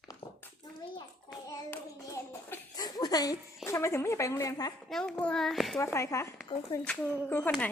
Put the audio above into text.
น้องไม่อยากไปโรงเรียน ทำไมถึงไม่อยากไปโรงเรียนคะ น้องกลัว กลัวใครคะ กลัวคุณครู ครูคนไหน